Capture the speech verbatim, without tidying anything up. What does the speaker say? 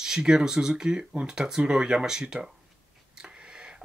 Shigeru Suzuki und Tatsuro Yamashita.